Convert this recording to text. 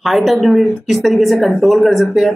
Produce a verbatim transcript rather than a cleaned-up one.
Height and किस तरीके से कंट्रोल कर सकते हैं।